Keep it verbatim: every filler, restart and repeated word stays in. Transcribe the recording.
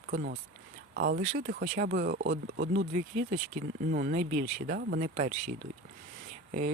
Квітконос. А лишити хоча б одну-дві квіточки, ну, найбільші, да, вони перші йдуть.